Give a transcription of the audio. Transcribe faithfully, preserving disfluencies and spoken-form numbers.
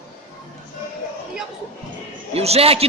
І вже.